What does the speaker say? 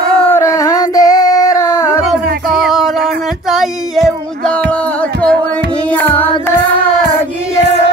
और अंधेरा। कारण चाहिए उजाला सोवनिया जागिए।